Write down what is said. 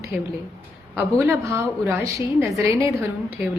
ठेवले, अबोल भाव उराशी नजरेने धरून ठेवले.